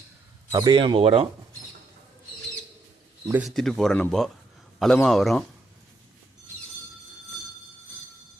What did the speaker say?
அப்படியே நம்ம வரோம், அப்படியே சுற்றிட்டு போகிறோம். நம்ம அலமாவரம்.